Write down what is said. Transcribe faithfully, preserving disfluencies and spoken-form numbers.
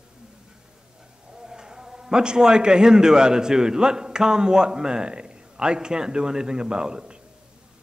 Much like a Hindu attitude, let come what may, I can't do anything about it.